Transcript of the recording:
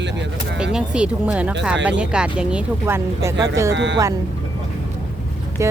เป็นยังสี่ทุกมื้อเนาะค่ะ บรรยากาศอย่างนี้ทุกวัน แต่ก็เจอทุกวัน เจอ